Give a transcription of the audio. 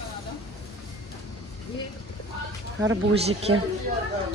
Арбузики.